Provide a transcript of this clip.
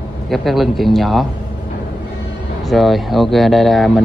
Ghép các linh kiện nhỏ. Rồi ok, đây là mình.